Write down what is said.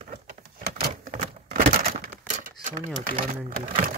선이 어디 갔는지.